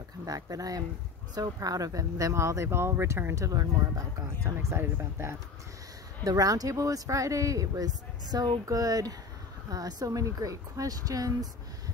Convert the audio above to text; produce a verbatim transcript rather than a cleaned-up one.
Come back, but I am so proud of them, them all. They've all returned to learn more about God, so I'm excited about that. The roundtable was Friday. It was so good. Uh, so many great questions.